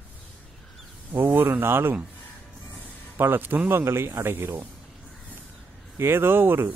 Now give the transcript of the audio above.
ஒவ்வொரு நாளும் பல துன்பங்களை அடைகிறோம். ஏதோ ஒரு